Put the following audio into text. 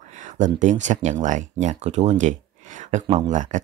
lên tiếng xác nhận lại nha cô chú anh chị. Rất mong là các.